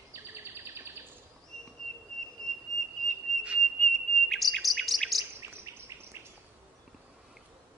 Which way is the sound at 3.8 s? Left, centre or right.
Centre.